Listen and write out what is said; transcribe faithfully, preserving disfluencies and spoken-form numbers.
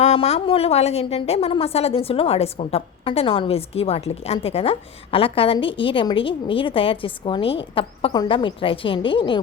మామూలు వాళ్ళకి ఏంటంటే మనం మసాలా దినుసుల్లో వాడేసుకుంటాం, అంటే నాన్ వెజ్కి వాటికి అంతే కదా. అలా కాదండి, ఈ రెమెడీ మీరు తయారు చేసుకొని తప్పకుండా మీరు ట్రై చేయండి. నేను.